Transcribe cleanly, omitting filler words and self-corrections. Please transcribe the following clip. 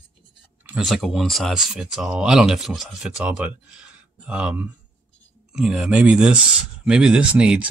There's like a one size fits all. I don't know if it's one size fits all, but you know, maybe this needs